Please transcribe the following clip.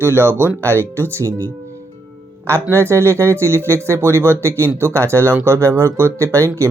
লবণ আর একটু চিনি। আপনারা চাইলে এখানে চিলি ফ্লেক্সের পরিবর্তে কিন্তু কাঁচা লঙ্কাও ব্যবহার করতে পারেন।